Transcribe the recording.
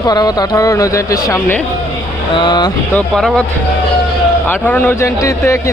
পারাবত 18 নৌযানটির সামনে। তো পারাবত 18 নৌযানটিতে।